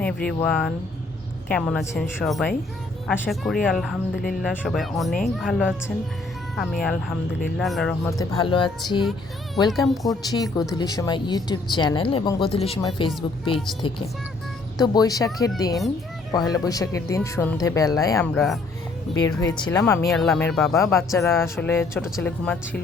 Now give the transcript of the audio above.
Everyone, কেমন আছেন সবাই? আশা করি আলহামদুলিল্লাহ সবাই অনেক ভালো আছেন। আমি আলহামদুলিল্লাহ আল্লাহর রহমতে ভালো আছি। Welcome করছি গোধূলি সময় ইউটিউব চ্যানেল এবং গোধূলি সময় ফেসবুক পেজ থেকে। তো বৈশাখের দিন, পহেলা বৈশাখের দিন সন্ধেবেলায় আমরা বের হয়েছিলাম, আমি আর লামের বাবা। বাচ্চারা আসলে ছোট ছেলে ঘুমাচ্ছিল।